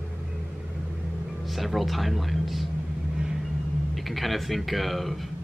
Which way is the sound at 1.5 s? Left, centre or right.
Centre.